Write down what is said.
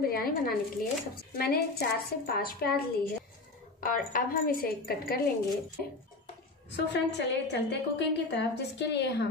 बिरयानी बनाने के लिए मैंने 4 से 5 प्याज ली है और अब हम इसे कट कर लेंगे। सो फ्रेंड्स, चलिए चलते कुकिंग की तरफ, जिसके लिए हम